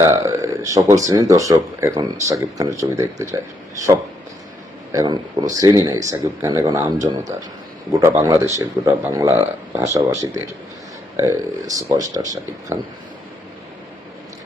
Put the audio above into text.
সকল শ্রেণীর দর্শক এখন শাকিব খানের ছবি দেখতে চায়। সব, এখন কোনো শ্রেণী নাই। শাকিব খান এখন আম জনতার, গোটা বাংলাদেশের, গোটা বাংলা ভাষাভাষীদের সুপারস্টার শাকিব খান।